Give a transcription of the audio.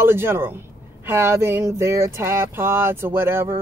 Dollar General having their Tide Pods or whatever.